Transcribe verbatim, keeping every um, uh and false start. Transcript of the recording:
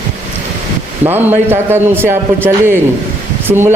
Ma'am, may tatanong si Apo Chalyn. Simula